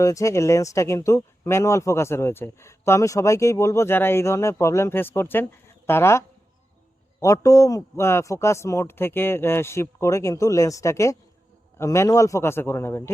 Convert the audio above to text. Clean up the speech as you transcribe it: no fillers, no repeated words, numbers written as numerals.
রয়েছে, এই লেন্সটা কিন্তু ম্যানুয়াল ফোকাসে রয়েছে। তো আমি সবাইকেই বলবো, যারা এই ধরনের প্রবলেম ফেস করছেন তারা auto focus mode থেকে শিফট করে কিন্তু লেন্সটাকে ম্যানুয়াল ফোকাসে করে নেবেন। ঠিক।